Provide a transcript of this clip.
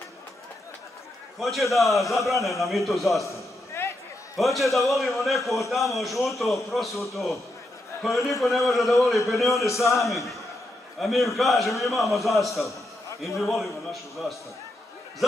Hoće da zabrane nam i tu zastavu. Hoće da volimo neku tamo žutu, prosutu, koju niko ne može da voli, pa ni oni sami. A mi im kažemo imamo zastavu. I mi volimo našu zastavu.